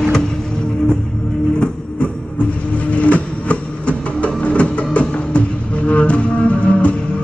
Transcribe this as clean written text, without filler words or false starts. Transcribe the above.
(no speech)